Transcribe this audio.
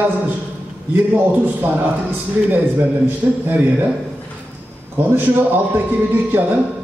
Yazmış. 20-30 tane artık ismiyle ezberlemiştim her yere. Konu şu, alttaki bir dükkanı.